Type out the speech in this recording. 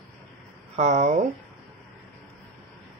How.